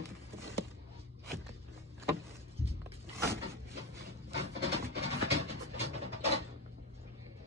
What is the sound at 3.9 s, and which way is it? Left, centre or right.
Wood, centre.